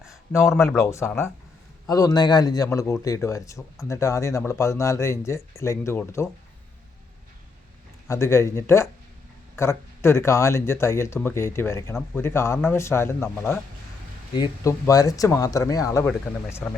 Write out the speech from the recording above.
Normal ബ്ലൗസാണ്. അത് 1.25 inch നമ്മൾ കൂട്ടിയിട്ട് വരച്ചു. എന്നിട്ട് ആദ്യം നമ്മൾ 14.5 ഇഞ്ച് ലെങ്ത് കൊടുത്തു. അത് കഴിഞ്ഞിട്ട് കറക്റ്റ് ഒരു 1/4 ഇഞ്ച് തയ്യൽ തുമ്പ് കയറ്റി വരയ്ക്കണം. ഒരു കാരണവശാലും നമ്മൾ ഈ വരച്ച് മാത്രമേ അളവെടുക്കുന്ന മെഷർമെൻറ്റ്.